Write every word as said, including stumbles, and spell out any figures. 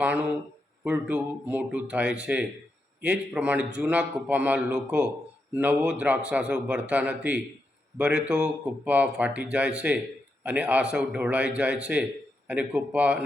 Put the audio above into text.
કાણું ઉલટું મોટું થાય છે. એ જ પ્રમાણે જૂના કૂપામાં લોકો નવો દ્રાક્ષાસવ ભરતા નથી. ભરે તો કૂપા ફાટી જાય છે અને આસવ ઢોળાઈ જાય છે અને કૂપા.